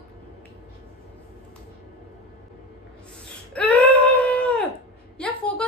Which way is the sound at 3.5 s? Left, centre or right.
Centre.